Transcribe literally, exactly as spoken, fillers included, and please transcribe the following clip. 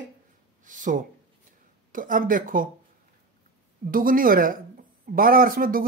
सौ। तो अब देखो दुगनी हो रहा है, बारह वर्ष में दुगनी।